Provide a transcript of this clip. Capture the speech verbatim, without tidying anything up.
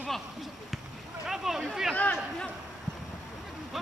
Brawo i wyjazd!